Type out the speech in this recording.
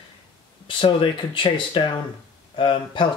so they could chase down